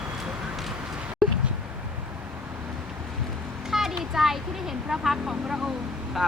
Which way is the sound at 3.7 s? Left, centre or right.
Centre.